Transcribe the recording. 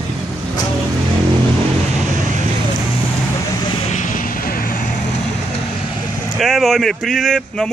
Еве, ојме Прилеп на.